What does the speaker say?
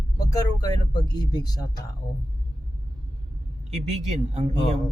Magkaroon kayo ng pag-ibig sa tao. Ibigin ang iyong